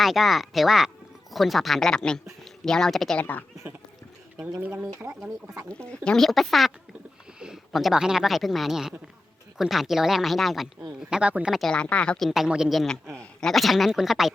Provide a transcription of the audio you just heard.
ก็ถือว่าคุณสอบผ่านไประดับหนึ่ง เดี๋ยวเราจะไปเจอกันต่อ ยังมีเขาเรียกว่ายังมีอุปสรรคนิดนึง ยังมีอุปสรรค ผมจะบอกให้นะครับว่าใครเพิ่งมาเนี่ย คุณผ่านกิโลแรกมาให้ได้ก่อน อืม แล้วก็คุณก็มาเจอร้านป้าเขากินแตงโมเย็นๆกัน เออ แล้วก็จากนั้นคุณค่อยไป